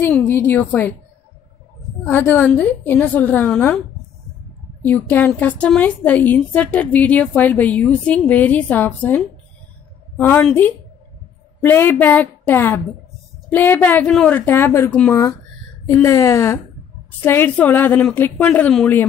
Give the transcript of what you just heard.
Video file. அது வந்து என்ன சொல்கிறாங்கன்னா, you can customize the inserted video file by using various option on the playback tab. பிளேபேக்னு ஒரு tape இருக்குமா இந்த ஸ்லைட் ஷோவில், அதை நம்ம கிளிக் பண்ணுறது மூலியமாக.